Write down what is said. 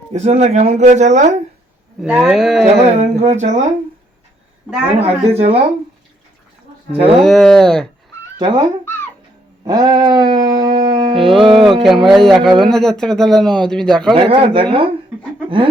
এসো না, কেমন করে চালায়? চালা, এরকম করে চালা, এরকম হাত দিয়ে চালাও, চালাও, চালা। ও ক্যামেরায় দেখাবে না যাচ্ছে চালানো, তুমি দেখাও। দেখা দেখা।